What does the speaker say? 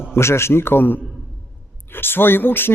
Grzesznikom. Swoim uczniom.